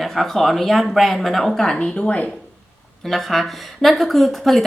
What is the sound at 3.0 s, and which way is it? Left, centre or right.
Speech, centre.